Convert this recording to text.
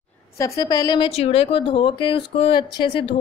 सबसे पहले मैं चिवड़े को धो के उसको अच्छे से धो।